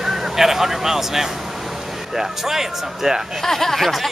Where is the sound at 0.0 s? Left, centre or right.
Centre.